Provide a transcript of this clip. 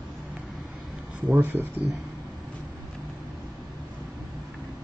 450.